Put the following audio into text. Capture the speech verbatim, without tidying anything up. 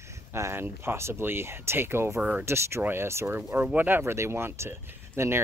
and possibly take over or destroy us or, or whatever they want to. The narrative.